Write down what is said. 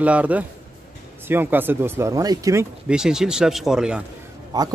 Syomkasi do'stlar. Mana 2005-yil ishlab chiqarilgan.